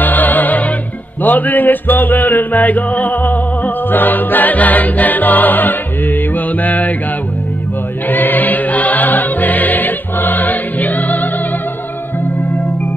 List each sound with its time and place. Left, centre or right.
0.0 s music: left
1.2 s chant: left
8.1 s music: left